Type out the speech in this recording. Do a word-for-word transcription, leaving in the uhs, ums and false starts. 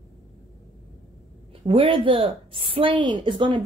Where the slain is gonna